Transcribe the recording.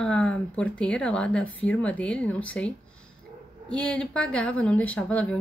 porteira lá da firma dele, não sei. E ele pagava, não deixava ela ver.